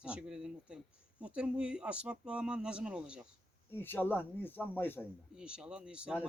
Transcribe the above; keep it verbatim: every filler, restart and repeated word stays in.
Teşekkür ederim muhtarım. Muhtarım, bu asfalt bağlama ne zaman olacak? İnşallah Nisan Mayıs ayında. İnşallah Nisan Yani.